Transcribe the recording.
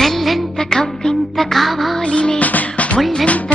కల్లంత కవ్వింత కావాలిలే ఒళ్ళంత.